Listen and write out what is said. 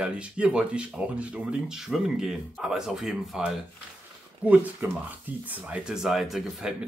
Hier wollte ich auch nicht unbedingt schwimmen gehen. Aber ist auf jeden Fall gut gemacht. Die zweite Seite gefällt mir.